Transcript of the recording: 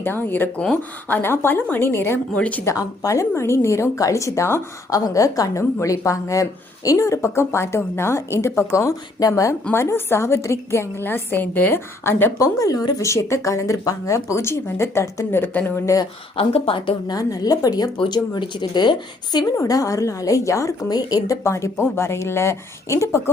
தான் இருக்கும். ஆனால் பல மணி நேரம் முழிச்சு தான், பல மணி நேரம் கழிச்சு தான் அவங்க கண்ணும் முழிப்பாங்க. இன்னொரு பக்கம் பார்த்தோம்னா இந்த பக்கம் நம்ம மனோ சாவித்ரி கேங்கெல்லாம் சேர்ந்து அந்த பொங்கல் ஒரு விஷயத்த கலந்துருப்பாங்க, பூஜையை வந்து தடுத்து நிறுத்தணும்னு. அங்கே பார்த்தோம்னா நல்லபடியாக பூஜை முடிச்சிருது. சிவனோட அருளால் யாருக்குமே எந்த பாதிப்பும் வரையில்லை. இந்த பக்கம்.